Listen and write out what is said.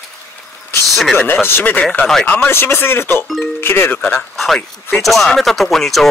きつくね、締めていく感じ。はい。あんまり締めすぎると切れるから。はい。で、一応締めたとこに一応。